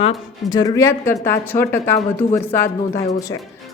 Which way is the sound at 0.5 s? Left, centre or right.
Centre.